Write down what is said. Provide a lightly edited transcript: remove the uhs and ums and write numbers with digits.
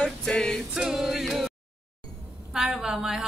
Birthday to you. Merhaba My.